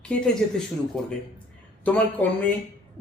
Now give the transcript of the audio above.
কেটে যেতে শুরু করবে। তোমার কর্মে।